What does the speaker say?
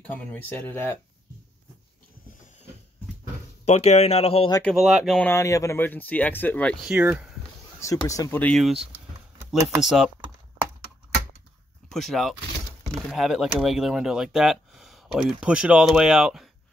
Come and reset it at. Bunk area, not a whole heck of a lot going on. You have an emergency exit right here. Super simple to use. Lift this up, push it out. You can have it like a regular window like that, or you'd push it all the way out.